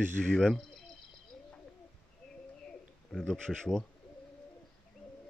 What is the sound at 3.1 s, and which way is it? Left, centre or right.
Speech, centre.